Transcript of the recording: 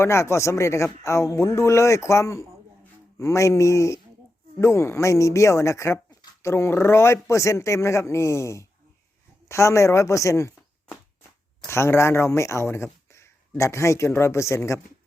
หน้าก็สำเร็จนะครับ เอาหมุนดูเลยความ ไม่มี ดุ้งไม่มีเบี้ยวนะครับ ตรง100%เต็มนะครับนี่ ถ้าไม่100%ทางร้านเราไม่เอานะครับ ดัดให้จน100%ครับ